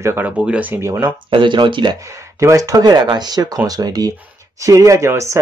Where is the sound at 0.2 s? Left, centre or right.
Centre.